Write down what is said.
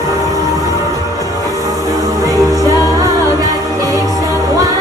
เราได้เจอกันอีกสักวัน